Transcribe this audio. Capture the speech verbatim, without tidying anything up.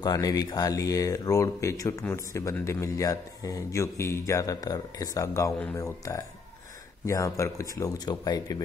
दुकानें भी खाली है। रोड पे छुटमुट से बंदे मिल जाते हैं, जो कि ज़्यादातर ऐसा गाँव में होता है, जहाँ पर कुछ लोग चौपाई पे।